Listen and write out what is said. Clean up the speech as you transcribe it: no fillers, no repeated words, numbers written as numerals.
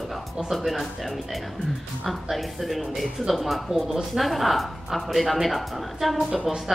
が遅くなっちゃうみたいなのあったりするので、都度まあ行動しながら、あ、これダメだったな、じゃあもっとこうした。